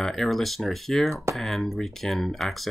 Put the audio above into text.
error listener here, and we can access